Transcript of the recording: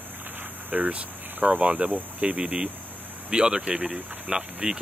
There's Carl Von Dibble, KVD, the other KVD, not the